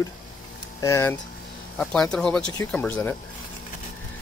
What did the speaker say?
And I planted a whole bunch of cucumbers in it.